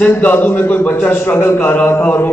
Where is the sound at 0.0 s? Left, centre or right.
Left.